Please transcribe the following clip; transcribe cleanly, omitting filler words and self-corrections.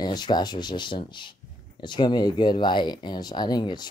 And scratch resistance. It's going to be a good light, and I think it's